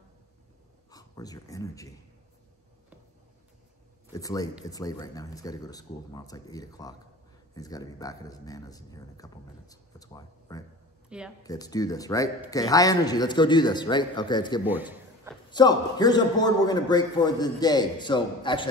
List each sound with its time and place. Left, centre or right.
0.8 s speech: centre
4.1 s a man's voice: centre
11.1 s speech: centre
11.4 s a man's voice: centre
14.7 s a man's voice: centre
15.5 s a man's voice: centre